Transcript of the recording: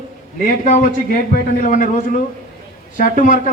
లేట్గా వచ్చి గేట్ బయట నిలవని రోజులు, షర్టు మరకలు.